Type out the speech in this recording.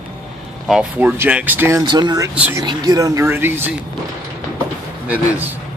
All four jack stands under it so you can get under it easy. It is.